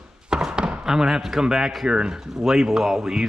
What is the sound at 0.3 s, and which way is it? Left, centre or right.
Thunk, centre.